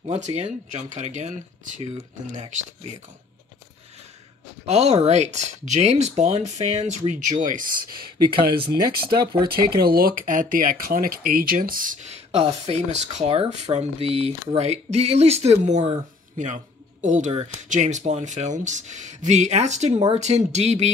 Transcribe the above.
Once again, jump cut again to the next vehicle. All right, James Bond fans rejoice, because next up we're taking a look at the iconic Agent's famous car from the at least the more, you know, older James Bond films, the Aston Martin DB.